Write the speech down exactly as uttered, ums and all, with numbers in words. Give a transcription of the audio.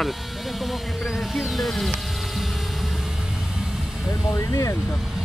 Tenés como que predecirle el, el movimiento.